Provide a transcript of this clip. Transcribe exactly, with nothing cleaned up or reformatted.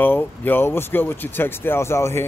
Yo, yo, what's good with your textiles out here?